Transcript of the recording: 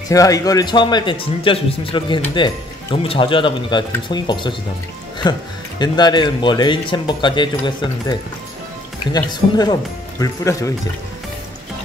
제가 이거를 처음 할 때 진짜 조심스럽게 했는데 너무 자주 하다 보니까 좀 성의가 없어지더라고요. 옛날에는 뭐 레인 챔버까지 해주고 했었는데 그냥 손으로 물 뿌려줘 이제.